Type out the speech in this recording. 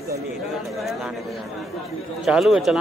चालू है, चला।